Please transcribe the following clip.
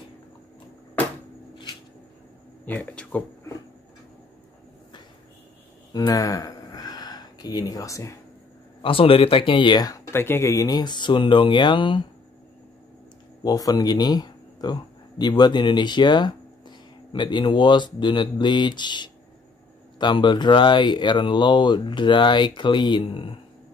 Ya, cukup. Nah, kayak gini kaosnya. Langsung dari tagnya aja ya. Tagnya kayak gini, Sundongyang woven gini tuh, dibuat di Indonesia, made in wash, do not bleach, tumble dry, iron low, dry clean.